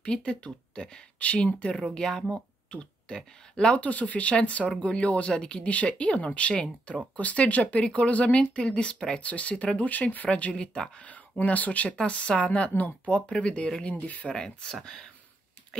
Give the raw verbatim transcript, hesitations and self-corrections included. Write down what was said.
Tutte, ci interroghiamo tutte. L'autosufficienza orgogliosa di chi dice io non c'entro costeggia pericolosamente il disprezzo e si traduce in fragilità. Una società sana non può prevedere l'indifferenza.